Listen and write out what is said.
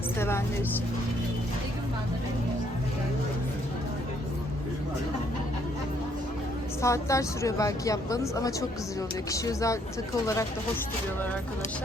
Sevenler için. Saatler sürüyor belki yapmanız ama çok güzel oluyor. Kişi özel takı olarak da hoş duruyorlar arkadaşlar.